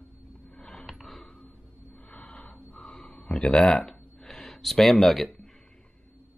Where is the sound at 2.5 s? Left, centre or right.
Centre.